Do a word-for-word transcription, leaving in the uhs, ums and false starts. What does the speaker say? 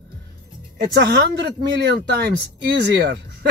It's a hundred million times easier.